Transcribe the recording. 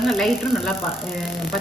லைட்டரும் நல்லா.